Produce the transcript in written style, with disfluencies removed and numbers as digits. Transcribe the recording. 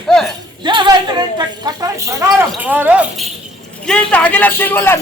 தேவேந்திரன் கட்டளை பிரகாரம் இந்த அகிலத்தில் உள்ள